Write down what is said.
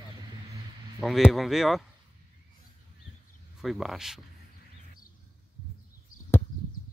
Vamos ver, ó. Foi baixo.